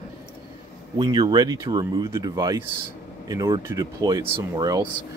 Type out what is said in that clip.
When you're ready to remove the device in order to deploy it somewhere else,